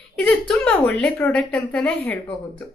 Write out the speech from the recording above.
ಇದು ತುಂಬಾ ಒಳ್ಳೆ ಪ್ರಾಡಕ್ಟ್ ಅಂತಾನೆ ಹೇಳ್ಬಹುದು.